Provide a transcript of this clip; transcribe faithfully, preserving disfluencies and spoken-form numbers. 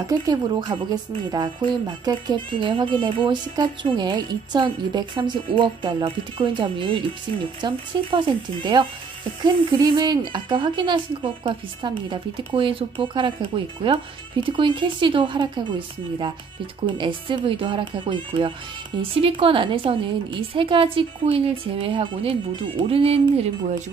마켓캡으로 가보겠습니다. 코인 마켓캡 통해 확인해본 시가총액 이천이백삼십오억 달러, 비트코인 점유율 육십육 점 칠 퍼센트인데요. 자, 큰 그림은 아까 확인하신 것과 비슷합니다. 비트코인 소폭 하락하고 있고요. 비트코인 캐시도 하락하고 있습니다. 비트코인 에스브이도 하락하고 있고요. 이 십 위권 안에서는 이 세 가지 코인을 제외하고는 모두 오르는 흐름 보여주고